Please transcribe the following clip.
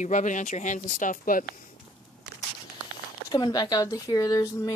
Rubbing onto your hands and stuff, but it's coming back out to here. There's the main.